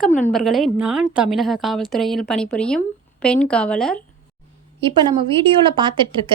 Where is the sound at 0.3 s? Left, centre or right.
Centre.